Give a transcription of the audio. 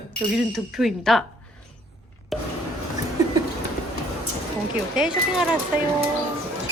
여기는 도쿄입니다. 돈키호테 쇼핑하러 왔어요.